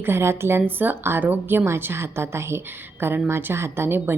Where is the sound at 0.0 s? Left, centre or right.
Right.